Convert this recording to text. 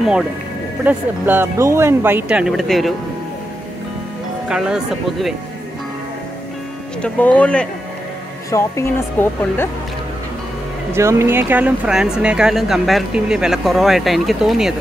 Mode ഇവിടെ blue and white ആണ് ഇവിടുത്തെ ഒരു കളേഴ്സ്. പൊതുവെ ഇഷ്ടംപോലെ ഷോപ്പിങ്ങിന് സ്കോപ്പുണ്ട്. ജർമ്മനിയേക്കാളും ഫ്രാൻസിനേക്കാളും കമ്പാരിറ്റീവ്ലി വില കുറവായിട്ടാണ് എനിക്ക് തോന്നിയത്.